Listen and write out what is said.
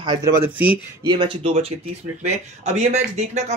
Hyderabad FC। ये match है 2:30 में। अब ये मैच देखना।